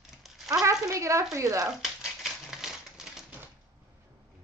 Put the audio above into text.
I have to make it up for you, though.